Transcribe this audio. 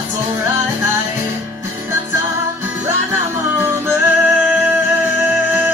That's alright. That's alright now, mama.